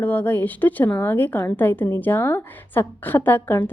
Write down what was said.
ಮಾಡುವಾಗ ಎಷ್ಟು ಚೆನ್ನಾಗಿ ಕಾಣ್ತಾ ಇತ್ತು, ನಿಜ ಸಖತ್ತಾಗಿ ಕಾಣ್ತಾ.